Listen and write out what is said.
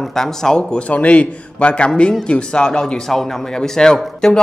86 của Sony và cảm biến chiều sâu đo chiều sâu 5 megapixel. Trong đó.